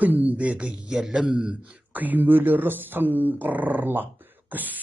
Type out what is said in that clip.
Күнбегі елім, күймелері сыңғырлап.